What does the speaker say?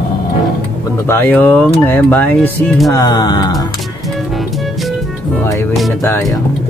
Punta tayong Nueva Ecija. So, highway na tayo.